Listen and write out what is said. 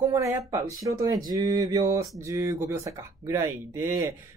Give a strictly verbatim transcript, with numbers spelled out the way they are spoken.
こもね、やっぱ後ろとね、じゅうびょう、じゅうごびょう差かぐらいで、